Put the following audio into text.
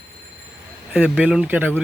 এই যে balloon category.